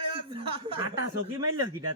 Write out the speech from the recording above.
আটা চকি মারলো কিটা?